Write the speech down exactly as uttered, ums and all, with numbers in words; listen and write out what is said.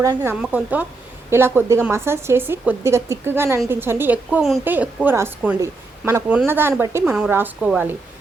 నమ్మకంతో ఇలా కొద్దిగా మసాజ్ చేసి కొద్దిగా థిక్గా అంటించండి. ఎక్కువ ఉంటే ఎక్కువ రాసుకోండి, మనకు ఉన్నదాన్ని బట్టి మనం రాసుకోవాలి.